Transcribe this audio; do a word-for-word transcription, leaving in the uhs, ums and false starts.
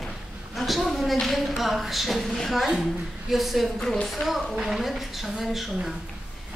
עכשיו מנגן אח של מיכל, יוסף גרוסו, הוא לומד שנה ראשונה.